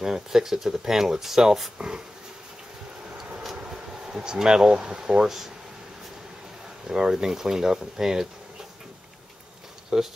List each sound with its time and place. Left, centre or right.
0.0 s speech: centre
3.5 s speech: centre
6.9 s speech: centre
9.9 s speech: centre